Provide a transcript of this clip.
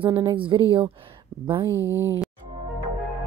On the next video. Bye.